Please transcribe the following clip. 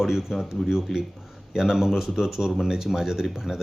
Audio किंवा video clip यांना मंगळसूत्र चोर म्हणण्याची माझ्या तरी पाहण्यात.